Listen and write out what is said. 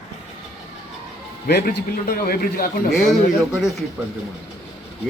వే bridge bill ఉంటుంది, వే bridge కాకుండా? లేదు, ఇది ఒకటే స్లిప్ అంతే మనకి.